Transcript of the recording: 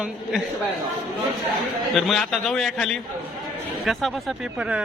तर मग आता जाऊया खाली. कसा बसा पेपर?